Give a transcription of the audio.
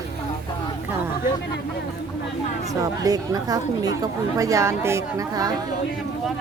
ค่ะ สอบเด็กนะคะพรุ่งนี้ก็คือพยานเด็กนะคะ